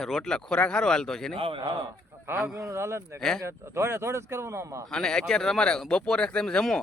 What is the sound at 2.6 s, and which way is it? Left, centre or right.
Speech, right.